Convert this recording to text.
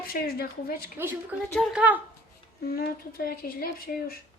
Lepsze już dachóweczki. Mi się pokazać czarka. No tutaj jakieś lepsze już.